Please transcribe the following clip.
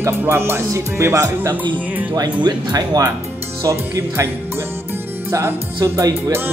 Cặp loa bãi xịn B3X8i cho anh Nguyễn Thái Hòa, xóm Kim Thành, huyện xã Sơn Tây, huyện.